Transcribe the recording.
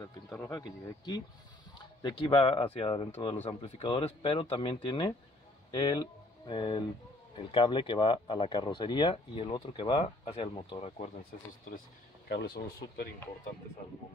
Pinta roja que llega aquí. De aquí va hacia adentro de los amplificadores, pero también tiene el cable que va a la carrocería y el otro que va hacia el motor. Acuérdense, esos tres cables son súper importantes al momento.